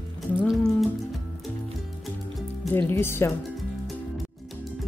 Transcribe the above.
Delícia!